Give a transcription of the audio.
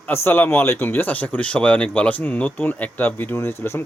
আসসালামু আলাইকুম ভিউয়ার্স, আশা করি সবাই অনেক ভালো আছেন। নতুন একটা ভিডিও নিয়ে চলে আসলাম।